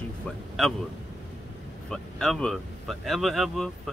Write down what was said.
You forever. Forever. Forever, ever,